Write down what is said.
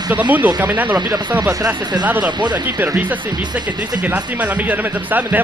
Todo el mundo caminando rápido, pasando por atrás, este lado del puerto aquí, pero risa sin vista, qué triste, qué lástima, la amiga de saben.